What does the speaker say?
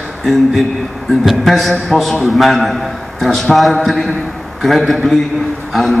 In the best possible manner, transparently, credibly, and